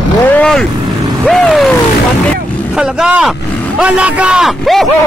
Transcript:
Uy! Woo! Halaga! Halaga!